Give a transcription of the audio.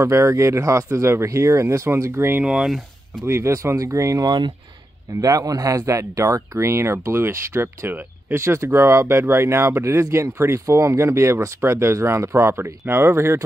Variegated hostas over here, and this one's a green one. I believe this one's a green one. And that one has that dark green or bluish strip to it. It's just a grow out bed right now, but it is getting pretty full. I'm going to be able to spread those around the property. Now over here